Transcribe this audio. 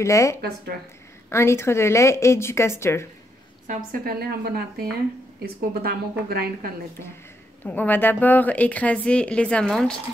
Lait, custard. 1 litre de lait et du custard. सबसे पहले हम बनाते हैं इसको, बादामों को ग्राइंड कर लेते हैं। Donc on va d'abord écraser les amandes.